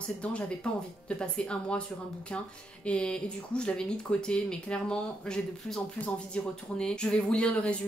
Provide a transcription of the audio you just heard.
Dedans, j'avais pas envie de passer un mois sur un bouquin et du coup je l'avais mis de côté, mais clairement j'ai de plus en plus envie d'y retourner. Je vais vous lire le résumé.